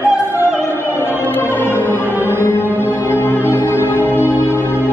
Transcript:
(no speech)